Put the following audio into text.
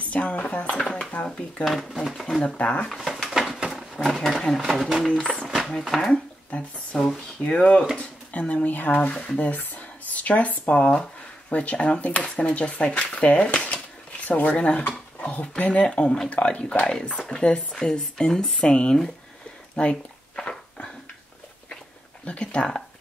Down real fast. I feel like that would be good, like in the back right here, kind of holding these right there. That's so cute. And then we have this stress ball, which I don't think it's gonna just like fit. So we're gonna open it. Oh my God, you guys, this is insane. Like, look at that.